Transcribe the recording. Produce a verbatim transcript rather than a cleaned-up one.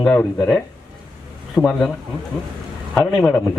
ಅವರಿದ್ದಾರೆ, ಸುಮಾರು ಜನ. ಹ್ಮ್, ಹ್ಮ್. ಹರಣಿ ಮೇಡಮ್ ಇದ್ದಾರೆ.